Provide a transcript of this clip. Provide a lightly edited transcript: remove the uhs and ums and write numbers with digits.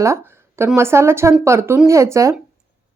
तर मसाला छान परतून घ्यायचा आहे.